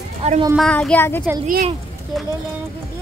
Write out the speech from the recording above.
और मम्मा आगे आगे चल रही हैं केले लेने के लिए।